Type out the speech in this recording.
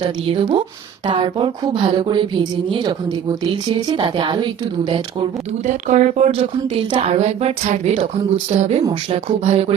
দিয়ে দেবো। তারপর খুব ভালো করে ভেজে নিয়ে যখন দেখবো তেল ছেড়েছে, তাতে আরো একটু দুধ অ্যাড করব। দুধ অ্যাড করার পর যখন তেলটা আরো একবার ছাড়বে, তখন বুঝতে হবে মশলা খুব ভালো করে।